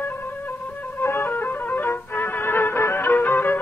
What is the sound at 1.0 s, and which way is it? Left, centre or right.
Music, left.